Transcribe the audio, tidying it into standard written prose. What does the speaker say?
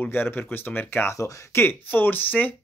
Pulgar per questo mercato, che forse